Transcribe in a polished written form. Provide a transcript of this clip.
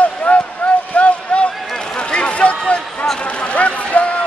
No, no, no, no. Keep circling. Hips down.